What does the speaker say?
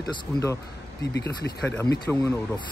Das unter die Begrifflichkeit Ermittlungen oder